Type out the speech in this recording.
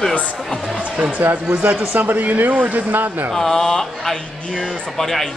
This. It's fantastic. Was that to somebody you knew or did not know? I knew somebody I